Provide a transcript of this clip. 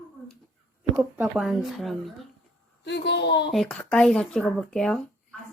뜨겁다고 하는 사람이. 뜨거워. 네, 가까이서 찍어볼게요.